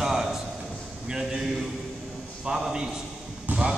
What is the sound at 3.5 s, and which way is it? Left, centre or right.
Basketball bounce, right.